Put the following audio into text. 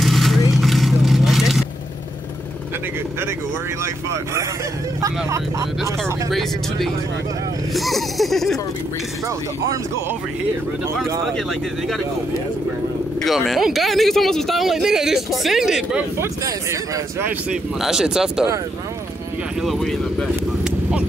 That nigga worried like fuck, bro. I'm not worried, bro. This car will be raised in 2 days, bro. This car will be raised in 2 days. Bro, the arms go over here, bro. The arms look it like this. They gotta go over. You go, man. Oh God, niggas talking about some style like nigga, just send it, bro. Fuck that. Hey, bro, drive safe, man. That shit tough though. Right, bro. You got hella weight in the back, bro. Oh.